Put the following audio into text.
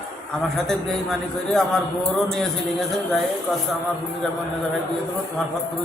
আমার সাথে বেইমানি করে আমার বউরও নিয়ে চলে গেছে। যাই কাছে আমার বোনের আমি অন্য জায়গায় বিয়ে দেবো, তোমার পর তুমি।